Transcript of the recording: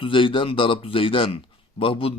Zeyden, darabtu Zeyden. Bak bu.